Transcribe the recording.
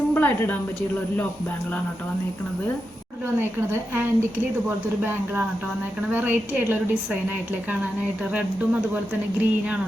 സിമ്പിളായിട്ട് ഇടാൻ പറ്റിയിട്ടുള്ള ഒരു ലോക്ക് ബാങ്കിളാണ് കേട്ടോ വന്നേക്കണത്. ആൻറ്റിക്കിൽ ഇതുപോലത്തെ ഒരു ബാങ്കിളാണ് കേട്ടോ വന്നേക്കണത്. വെറൈറ്റി ആയിട്ടുള്ള ഒരു ഡിസൈൻ ആയിട്ടില്ലേ കാണാനായിട്ട്. റെഡും അതുപോലെ തന്നെ ഗ്രീനാണ്.